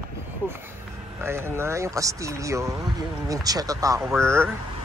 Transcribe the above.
Ayan na, yung Castillo, yung Minchiate Tower.